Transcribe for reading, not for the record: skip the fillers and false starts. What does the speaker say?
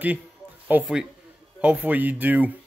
Hopefully you do.